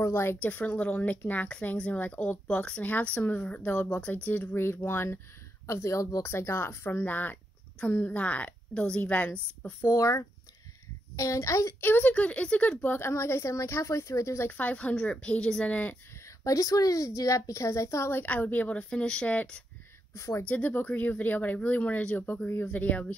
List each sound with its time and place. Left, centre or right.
0.0 s speech: left
0.4 s a woman's voice: left
9.9 s a woman's voice: left
11.8 s speech: left
13.1 s a woman's voice: left
14.5 s speech: left
16.4 s a woman's voice: left
18.2 s speech: left
20.2 s a woman's voice: left
20.4 s speech: left